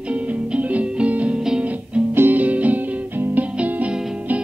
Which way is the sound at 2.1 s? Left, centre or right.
Right.